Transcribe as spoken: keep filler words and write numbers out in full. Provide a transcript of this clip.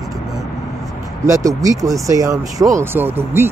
Man. Let the weakling say I'm strong. So the weak.